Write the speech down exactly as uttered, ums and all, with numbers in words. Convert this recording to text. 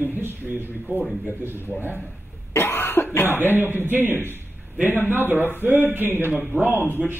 History is recording that this is what happened. Now, Daniel continues. Then another, a third kingdom of bronze, which